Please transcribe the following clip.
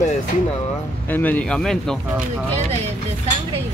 Medicina, ¿va? El medicamento. ¿De qué? De sangre.